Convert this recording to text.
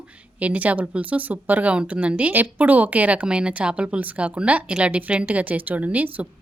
ఎండి చేపల పులుసు సూపర్గా ఉంటుందండి. ఎప్పుడు ఒకే రకమైన చేపల పులుసు కాకుండా ఇలా డిఫరెంట్గా చేసి చూడండి.